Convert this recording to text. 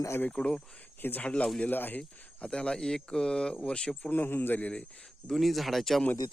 Avocado हे झाड लावलेलं आहे. आता ह्याला एक वर्ष पूर्ण होऊन झालेलं आहे. दोन्ही झाडाच्या मध्ये.